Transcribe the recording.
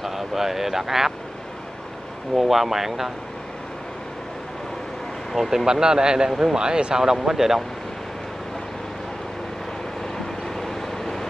Về đặt app mua qua mạng thôi. Ồ, tiệm bánh đó đang khuyến mãi hay sao đông quá trời đông.